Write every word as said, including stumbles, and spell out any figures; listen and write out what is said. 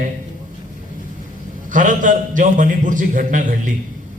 खरं तर जेव्हा मणिपूरची घटना घडली.